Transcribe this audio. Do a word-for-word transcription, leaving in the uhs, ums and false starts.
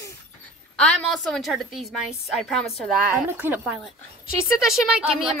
I'm also in charge of these mice. I promised her that. I'm gonna clean up Violet. She said that she might give um, me a